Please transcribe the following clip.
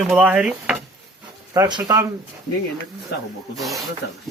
Лагері. Так що там Ні, не з цього боку, за це.